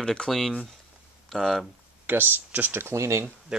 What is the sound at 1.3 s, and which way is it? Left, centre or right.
Speech, centre.